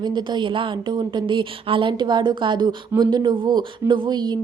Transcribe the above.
అరవింద్తో ఇలా అంటూ ఉంటుంది, అలాంటి వాడు కాదు, ముందు నువ్వు ఈ